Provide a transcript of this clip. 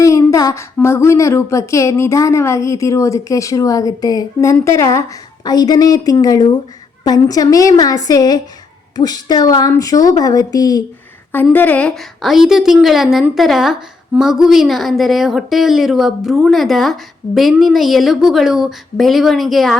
ಇಂದ ಮಗುವಿನ ರೂಪಕ್ಕೆ ನಿಧಾನವಾಗಿ ತಿರುಗೋದಕ್ಕೆ ಶುರುವಾಗುತ್ತೆ. ನಂತರ 5ನೇ ತಿಂಗಳು ಪಂಚಮೇ ಮಾಸೆ ಪುಷ್ಟವಾಂಶೋ ಭವತಿ. ಅಂದರೆ 5 ತಿಂಗಳ ನಂತರ ಮಗುವಿನ, ಅಂದರೆ ಹೊಟ್ಟೆಯಲ್ಲಿರುವ ಭ್ರೂಣದ ಬೆನ್ನಿನ ಎಲುಬುಗಳು ಬೆಳವಣಿಗೆ.